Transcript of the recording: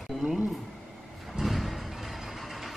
Mean?